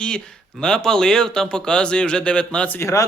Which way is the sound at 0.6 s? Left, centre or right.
Centre.